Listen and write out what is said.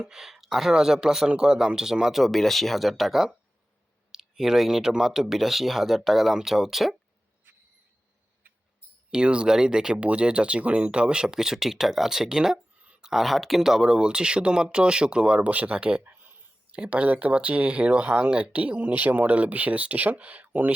18,000 plus run করা, দাম চাচ্ছে মাত্র 82,000 টাকা। হিরো ইগনিটর মাত্র 82,000 টাকা দাম চাওয়া হচ্ছে। ইউজ গাড়ি, দেখে বুঝে যাচাই করে নিতে হবে সব কিছু ঠিকঠাক আছে কি না। আর হাট কিন্তু আবারও বলছি শুধুমাত্র শুক্রবার বসে থাকে। এই পাশে দেখতে পাচ্ছি হিরো হাং একটি 19-এ মডেল, 20-এর রেজিস্ট্রেশন, 19।